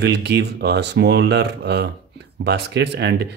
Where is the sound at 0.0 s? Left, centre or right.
Right.